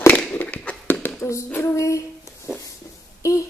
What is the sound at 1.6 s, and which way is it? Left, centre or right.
Speech, left.